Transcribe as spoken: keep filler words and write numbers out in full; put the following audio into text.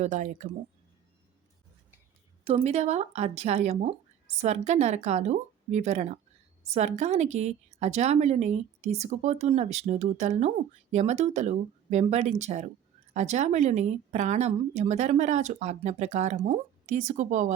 దాయకము. తొమ్మిదవ అధ్యాయము స్వర్గ నరకాలు వివరణ. స్వర్గానికి అజామిళుని తీసుకుపోతున్న విష్ణుదూతలను యమదూతలు వెంబడించారు. అజామిళుని ప్రాణం యమధర్మరాజు ఆజ్ఞ ప్రకారము తీసుకుపోవాలి.